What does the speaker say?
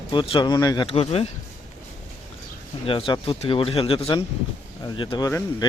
চাঁদপুর চরমোনাই ঘাট করবে। যারা চাঁদপুর থেকে বরিশাল যেতে চান যেতে পারেন।